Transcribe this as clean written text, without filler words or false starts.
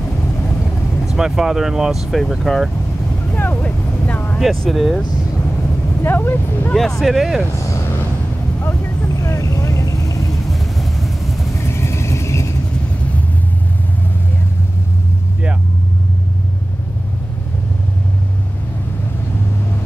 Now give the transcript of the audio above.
It's my father-in-law's favorite car. No, it's not. Yes, it is. No, it's not. Yes, it is. Oh, here comes the DeLorean. Yeah.